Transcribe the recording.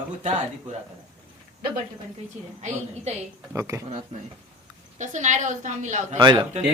बाबू त्या आधी पुरा करा. डबल टपन कैची रे आई इथं ये. ओके. म्हणत नाही. तसं नाही राहत, आम्ही लावतो. होय.